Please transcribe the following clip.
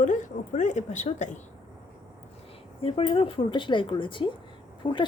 করে উপরে এপাশেও তাই। এরপরে যখন ফুলটা সেলাই করেছি, ফুলটা।